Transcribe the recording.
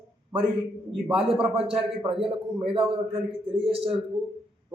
మరి ఈ బాల్య ప్రపంచానికి, ప్రజలకు, మేధావర్గానికి తెలియజేసేందుకు.